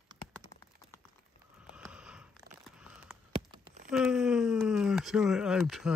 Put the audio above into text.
Sorry, I'm tired.